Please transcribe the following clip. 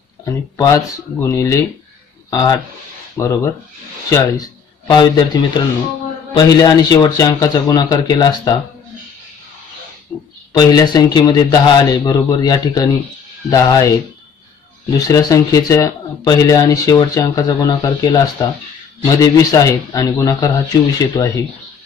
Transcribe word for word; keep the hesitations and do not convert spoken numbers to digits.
आणि पाच गुणिले आठ बरोबर चाळीस. पहा विद्यार्थी मित्रांनो, पहिल्या आणि शेवटच्या अंकाचा गुणाकार केला असता पहिल्या संख्येमध्ये दहा आले, बरोबर या ठिकाणी दहा आहेत. दुसऱ्या संख्येच्या पहिल्या आणि शेवटच्या अंकाचा गुणाकार केला असता मध्ये वीस आहेत आणि गुणाकार हा चोवीस येतो आहे.